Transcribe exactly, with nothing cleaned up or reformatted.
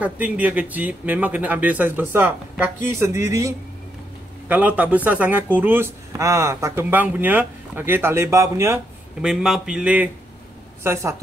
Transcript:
Cutting dia kecil, memang kena ambil saiz besar. Kaki sendiri kalau tak besar sangat, kurus, ah, tak kembang punya, okey, tak lebar punya, memang pilih saiz satu.